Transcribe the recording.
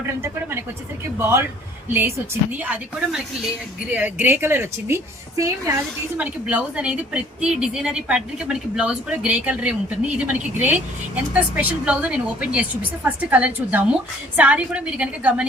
అంతా కూడా మనకి వచ్చేసరికి బాల్ లేస్ వచ్చింది. అది కూడా మనకి గ్రే కలర్ వచ్చింది. Same as it is మనకి బ్లౌజ్ అనేది ప్రతి డిజైనరీ ప్యాటర్న్ కి మనకి బ్లౌజ్ కూడా గ్రే కలరే ఉంటుంది. ఇది మనకి గ్రే. ఎంత స్పెషల్ బ్లౌజ్ నేను ఓపెన్ చేసి చూపిస్తాను. ఫస్ట్ కలర్ చూద్దాము. సారీ కూడా మీరు కనుక.